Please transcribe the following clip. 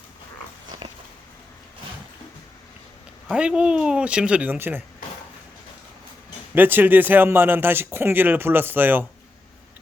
아이고, 심술이 넘치네. 며칠 뒤 새엄마는 다시 콩쥐를 불렀어요.